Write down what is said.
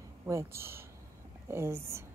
which is